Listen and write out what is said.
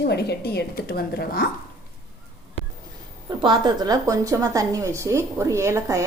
வடிகட்டி எடுத்துகிட்டு வந்துடலாம். ஒரு பாத்திரத்தில் கொஞ்சமாக தண்ணி வச்சு ஒரு ஏலக்காயை